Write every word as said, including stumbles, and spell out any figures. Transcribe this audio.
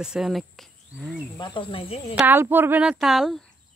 অনেক। বাতাস নাই যে। তাল পড়বে না তাল?